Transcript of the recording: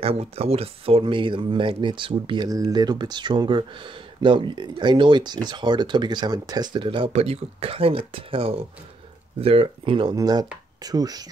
I would have thought maybe the magnets would be a little bit stronger. Now, I know it's hard to tell because I haven't tested it out, but you could kind of tell they're, you know, not too